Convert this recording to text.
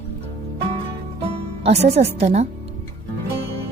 असंच असतं ना?